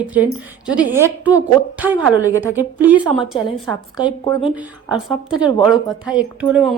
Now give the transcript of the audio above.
Friend, যদি একটু কোথায় ভালো লেগে থাকে প্লিজ আমার চ্যানেল সাবস্ক্রাইব করবেন। আর সবথেকে বড় কথা, একটু হলেও।